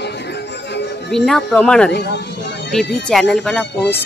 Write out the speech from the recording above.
ବିନା ପ୍ରମାଣରେ TV channel ବାଲା କୌଣସି।